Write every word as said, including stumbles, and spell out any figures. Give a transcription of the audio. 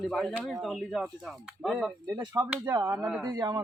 বাড়ি যাবি তখন লিজা অফিস আম। নিলে সব লিজা, আর নাহলে তুই আমার।